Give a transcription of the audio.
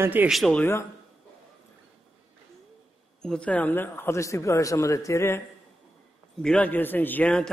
Cennete eşit oluyor. Muhtemelen Hadis-i Aleyhisselam Hazretleri Miraç gecesinin cennete.